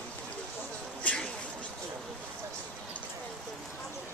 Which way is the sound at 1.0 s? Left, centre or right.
Centre.